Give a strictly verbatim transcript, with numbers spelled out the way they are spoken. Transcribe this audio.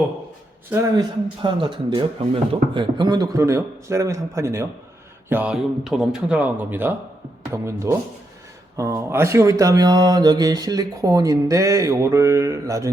세라믹 상판 같은데요. 벽면도. 네, 벽면도 그러네요. 세라믹 상판이네요. 야, 이건 돈 엄청 들어간 겁니다. 벽면도. 어, 아쉬움 있다면 여기 실리콘인데 요거를 나중에.